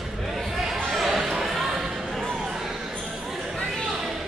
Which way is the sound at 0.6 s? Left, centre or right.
Centre.